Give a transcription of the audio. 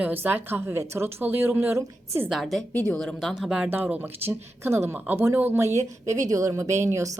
Özel kahve ve tarot falı yorumluyorum. Sizler de videolarımdan haberdar olmak için kanalıma abone olmayı ve videolarımı beğeniyorsanız